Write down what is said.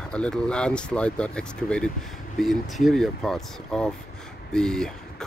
A little landslide that excavated the interior parts of the